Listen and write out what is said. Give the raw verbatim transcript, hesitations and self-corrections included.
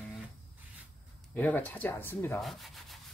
에어가 차지 않습니다.